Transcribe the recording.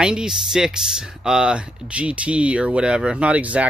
96 GT or whatever. I'm not exactly